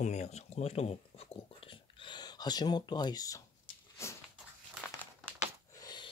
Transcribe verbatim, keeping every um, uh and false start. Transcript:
染谷さん。この人も福岡です。橋本愛さん。